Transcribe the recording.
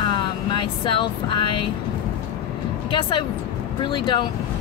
Myself, I guess I really don't.